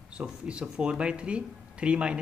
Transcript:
So it's a 4 by 3, 3 minus.